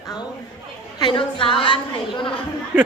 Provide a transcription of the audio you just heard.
เอาให้น้องสาวอ่านให้ก็เนาะ